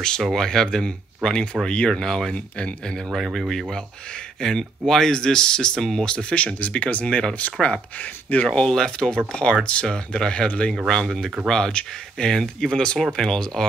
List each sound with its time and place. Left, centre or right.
0.2 s speech: centre
3.3 s speech: centre; by 8.5 s left
8.5 s speech: centre